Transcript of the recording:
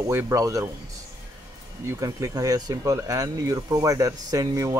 Web browser ones. You can click here simple, and your provider send me.